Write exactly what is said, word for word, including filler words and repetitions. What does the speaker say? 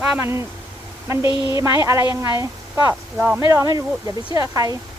ว่ามัน มันดีไหมอะไรยังไง ก็ลองไม่ลองไม่รู้อย่าไปเชื่อใคร